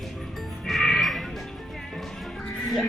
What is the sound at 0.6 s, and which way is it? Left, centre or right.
Music, centre.